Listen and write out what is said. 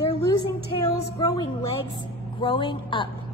They're losing tails, growing legs, growing up.